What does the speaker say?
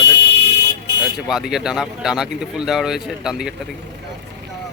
এটা হচ্ছে বাঁদিকের ডানা, ডানা কিন্তু ফুল দেওয়া রয়েছে। ডান দিকেরটা দেখি।